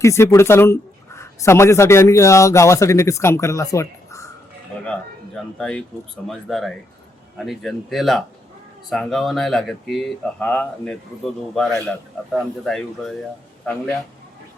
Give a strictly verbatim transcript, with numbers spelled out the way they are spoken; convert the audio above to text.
नक्कीच हे पुढे चालून समाजासाठी आणि अ, गावासाठी नक्कीच काम करेल असं वाटतं. बघा, जनता ही खूप समजदार आहे आणि जनतेला सांगावं नाही लागत की हा नेतृत्व जो उभा राहिला. आता आमच्या ताई उभ्या राहिल्या, चांगल्या.